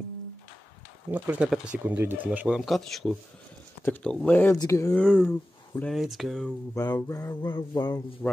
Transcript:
Ну, короче, на 5 секунду идет нашу нам каточку. Так что let's go, let's go, wow, wow, wow, wow.